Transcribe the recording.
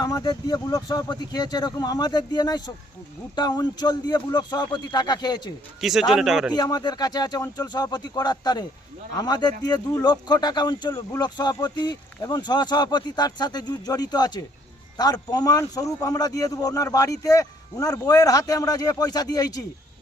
আমাদের দিয়ে ব্লক সভাপতি খেয়েছে, এরকম আমাদের দিয়ে নাই, গোটা অঞ্চল দিয়ে ব্লক সভাপতি টাকা খেয়েছে। তার কিসের জন্য টাকাটা নথি আমাদের কাছে আছে, অঞ্চল সভাপতি করার তারে আমাদের দিয়ে 2 লক্ষ টাকা অঞ্চল ব্লক সভাপতি এবং সহসভাপতি তার সাথে জড়িত আছে। তার প্রমাণ স্বরূপ আমরা দিয়ে দেবো। ওনার বাড়িতে ওনার বউয়ের হাতে আমরা যে পয়সা দিয়েছি।